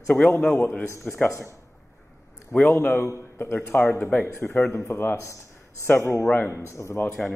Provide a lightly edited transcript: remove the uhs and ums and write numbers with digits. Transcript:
So we all know what they're discussing. We all know that they're tired debates. We've heard them for the last several rounds of the multiannual.